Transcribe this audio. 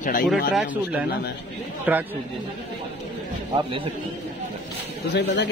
पूरा track suit लेना, track suit आप ले सकते हैं। तुसें पता।